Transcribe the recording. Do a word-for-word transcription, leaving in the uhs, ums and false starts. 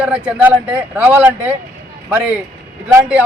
చెందాలంటే, రావాలంటే మరి ఇట్లాంటి.